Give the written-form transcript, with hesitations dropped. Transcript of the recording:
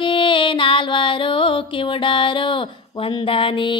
ನಾಲ್ವರು ಕಿವುಡರು ವಂದನೆ.